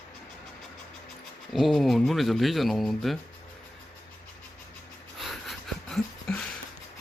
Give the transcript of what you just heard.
오, 눈에 저 레이저 나오는데?